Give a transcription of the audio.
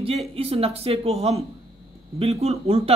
इस नक्शे को हम बिल्कुल उल्टा।